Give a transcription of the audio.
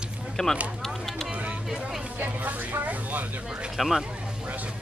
Come on. Come on.